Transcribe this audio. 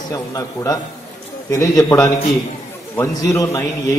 ఉన్నా కూడా తెలియజెప్పడానికి 1098.